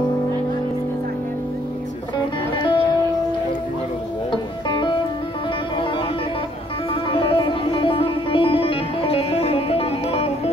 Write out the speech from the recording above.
Gotta be one of those old ones, eh?